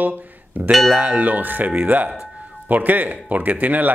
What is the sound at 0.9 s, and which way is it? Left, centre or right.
Speech, right.